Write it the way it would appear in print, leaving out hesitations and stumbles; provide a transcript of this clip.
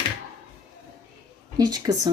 İç kısım.